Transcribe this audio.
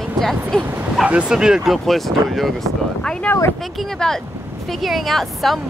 Jesse. This would be a good place to do a yoga stunt. I know, we're thinking about figuring out some